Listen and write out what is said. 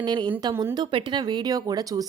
నేను ఇంత ముందు పెట్టిన వీడియో కూడా చూసి.